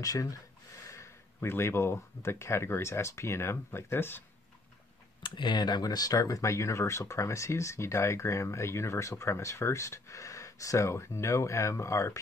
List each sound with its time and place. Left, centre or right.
0.0 s speech: left
5.2 s speech: left